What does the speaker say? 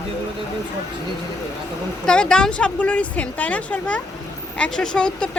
যেগুলো দেখবেন সব ঝিরে ঝিরে করে এতক্ষণ। তবে দাম সবগুলোরই সেম, তাই না সোহেল ভাই? 170।